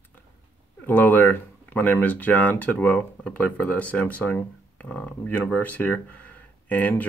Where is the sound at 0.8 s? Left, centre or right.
Left.